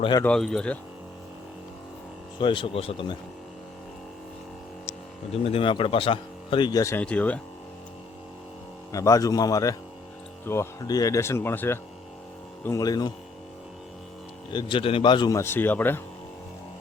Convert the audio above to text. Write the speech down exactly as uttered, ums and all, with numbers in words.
હેડો આવી ગયો છે, જોઈ શકો છો તમે. ધીમે ધીમે આપણે પાછા ફરી ગયા છે અહીંથી હવે. અને બાજુમાં મારે જો ડિહાઇડ્રેશન પણ છે ડુંગળીનું, એક્ઝેક્ટ એની બાજુમાં જ છીએ આપણે.